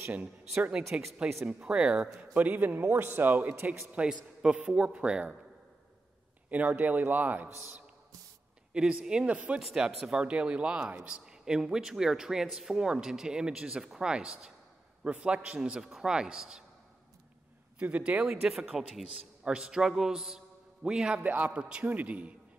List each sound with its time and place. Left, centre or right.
0.1 s speech: centre
2.3 s a man's voice: right
3.9 s speech: centre
6.5 s speech: right
8.7 s speech: centre
9.6 s speech: centre
17.7 s speech: centre
18.2 s speech: centre
21.2 s speech: right
21.5 s speech: centre